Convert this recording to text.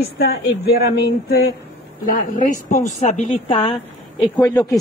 Questa è veramente la responsabilità e quello che